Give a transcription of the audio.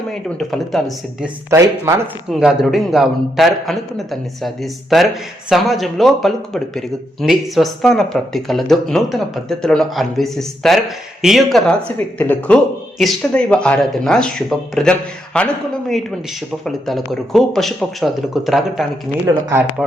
ఫలితాలు సిద్ధిస్తాయి. మానసికంగా దృఢంగా ఉంటారు. అనుకున్న దాన్ని సాధిస్తారు. సమాజంలో పలుకుబడి పెరుగుతుంది. స్వస్థాన ప్రాప్తి కలదు. నూతన పద్ధతులను అన్వేషిస్తారు. ఈ యొక్క రాశి వ్యక్తులకు ఇష్టదైవ ఆరాధన శుభప్రదం. అనుకూలమైనటువంటి శుభ ఫలితాల కొరకు పశుపక్షాదులకు త్రాగటానికి నీళ్లను ఏర్పాటు.